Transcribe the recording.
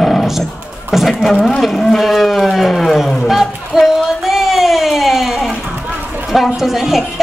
食冇你喎。不過呢，我最想吃。